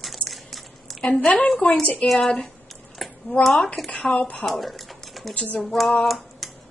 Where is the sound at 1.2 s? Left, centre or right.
Left.